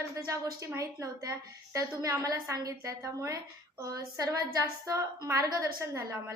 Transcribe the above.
ज्या गोष्टी माहीत नव्हत्या त्या तुम्ही आम्हाला सांगितल्या, त्यामुळे सर्वात जास्त मार्गदर्शन झालं आम्हाला.